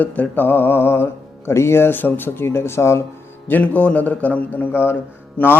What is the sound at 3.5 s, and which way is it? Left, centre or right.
A man's voice, left.